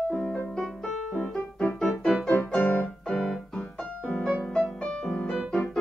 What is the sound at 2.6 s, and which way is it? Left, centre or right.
Keyboard, left.